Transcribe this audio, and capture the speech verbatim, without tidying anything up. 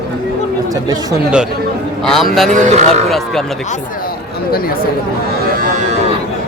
আচ্ছা, বেশ সুন্দর আমদানি কিন্তু ভরপুর আজকে আমরা দেখছিলাম। আমদানি আছে।